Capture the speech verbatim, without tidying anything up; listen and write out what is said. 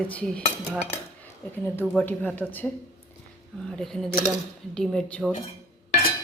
দিয়েছি ভাত, এখানে দু বাটি ভাত আছে। আর এখানে দিলাম ডিমের ঝোল।